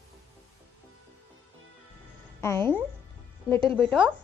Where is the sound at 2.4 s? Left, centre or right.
Centre.